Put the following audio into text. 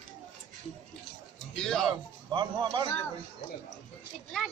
ये बाहर। कितना?